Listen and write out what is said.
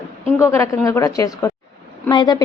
ఇంకొక రకంగా కూడా చేసుకోవచ్చు. మైదా.